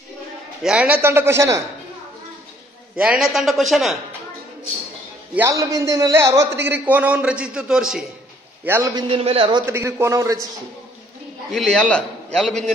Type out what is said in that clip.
ಎರಡನೇ ತಂಡ ಕ್ವಶನ್, ಎರಡನೇ ತಂಡ ಕ್ವಶನ್. ಎಲ್ ಬಿಂದಿನ ಮೇಲೆ 60 ಡಿಗ್ರಿ ಕೋನವನ್ನು ರಚಿಸಿ ತೋರಿಸಿ. ಎಲ್ ಬಿಂದಿನ ಮೇಲೆ 60 ಡಿಗ್ರಿ ಕೋನವನ್ನು ರಚಿಸಿ. ಇಲ್ಲಿ ಎಲ್ ಬಿಂದಿನ.